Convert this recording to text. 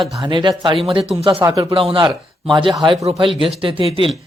घाणेरड्या चाळीमध्ये तुमचा साखरपुडा होणार. माझे high profile guest येथे येतील.